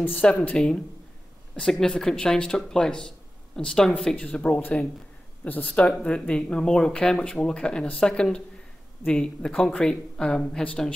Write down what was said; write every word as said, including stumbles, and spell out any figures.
seventeen, a significant change took place and stone features were brought in. There's a sto- the, the memorial cairn, which we'll look at in a second, the, the concrete um, headstone.